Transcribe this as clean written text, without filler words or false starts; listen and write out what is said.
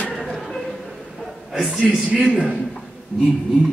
А здесь видно? Не.